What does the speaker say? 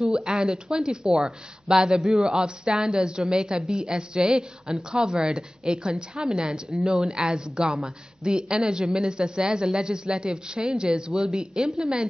And 24 by the Bureau of Standards Jamaica BSJ uncovered a contaminant known as gum. The energy minister says legislative changes will be implemented.